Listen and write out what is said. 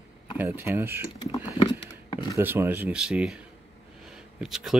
Kind of tannish. But this one, as you can see, it's clear.